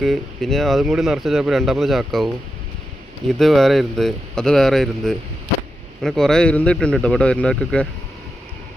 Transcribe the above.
പിന്നെ അതും കൂടി നിറച്ചാൽ ചിലപ്പോൾ രണ്ടാമത് ചാക്കാവും. ഇത് വേറെ ഇരുന്ന്, അത് വേറെ ഇരുന്ന്, അങ്ങനെ കുറേ ഇരുന്ന് കിട്ടുന്നുണ്ട് കേട്ടോ ഇവിടെ വരുന്നവർക്കൊക്കെ.